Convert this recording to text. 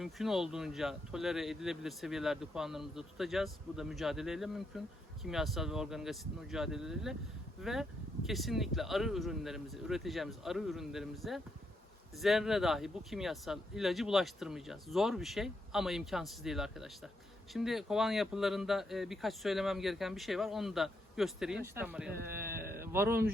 Mümkün olduğunca tolere edilebilir seviyelerde kovanlarımızda tutacağız. Bu da mücadeleyle mümkün. Kimyasal ve organik asit mücadeleleriyle ve kesinlikle arı ürünlerimize, üreteceğimiz arı ürünlerimize zerre dahi bu kimyasal ilacı bulaştırmayacağız. Zor bir şey ama imkansız değil arkadaşlar. Şimdi kovan yapılarında birkaç söylemem gereken bir şey var. Onu da göstereyim. Varroa.